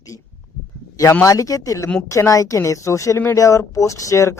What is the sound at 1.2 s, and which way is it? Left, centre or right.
Speech, left.